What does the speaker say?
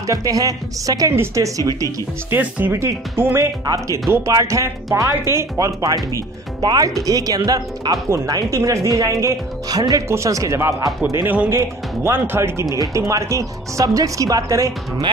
करते हैं second stage CBT की। स्टेज सीबीटी 2 में आपके दो पार्ट हैं, पार्ट ए और part B. Part A के अंदर आपको 90 मिनट्स दिए जाएंगे, 100 क्वेश्चंस के जवाब आपको देने होंगे, 1/3 की negative marking. Subjects की बात करें,